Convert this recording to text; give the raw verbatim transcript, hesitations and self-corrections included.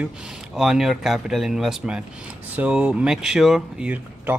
On your capital investment. So make sure you talk.